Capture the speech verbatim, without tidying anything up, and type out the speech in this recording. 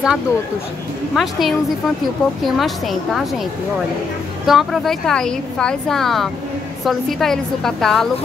Adultos. Mas tem uns infantil, pouquinho, mas tem, tá, gente? Olha. Então aproveita aí, faz a... solicita eles o catálogo.